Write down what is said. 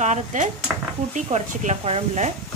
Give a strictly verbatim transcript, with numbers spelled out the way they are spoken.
காரத்தை கூட்டி குறைச்சிக்கலாம் குழம்புல.